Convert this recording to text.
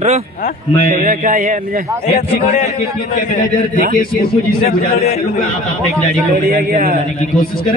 मैं FC घंटा के टीम के मैनेजर जेकेश मुर्मू जी से गुजारिश करूंगा, आप अपने खिलाड़ी को मैदान के अंदर लाने की कोशिश करें।